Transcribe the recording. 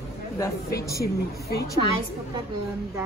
Da Fit Me. Fit Me? Faz propaganda.